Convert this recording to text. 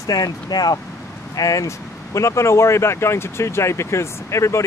Stand now, and we're not going to worry about going to Toodyay because everybody